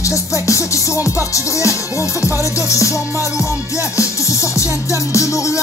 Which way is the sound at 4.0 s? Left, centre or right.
Left.